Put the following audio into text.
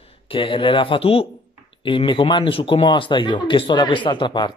Che la fa tu e mi comandi su come sta io, che sto da quest'altra parte.